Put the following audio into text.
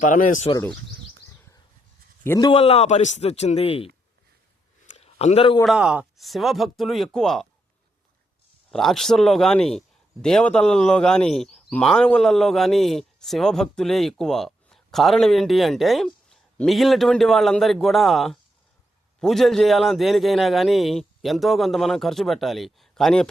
పరమేశ్వరుడు. ఎందువల్ల ఆ పరిస్థితి వచ్చింది? అందరూ కూడా శివభక్తులు ఎక్కువ. రాక్షసుల్లో కానీ, దేవతలలో కానీ, మానవులలో కానీ శివభక్తులే ఎక్కువ. కారణం ఏంటి అంటే మిగిలినటువంటి వాళ్ళందరికీ కూడా పూజలు చేయాలని దేనికైనా కానీ ఎంతో కొంత మనం ఖర్చు పెట్టాలి. కానీ